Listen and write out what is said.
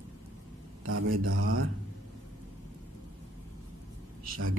ताबेदार।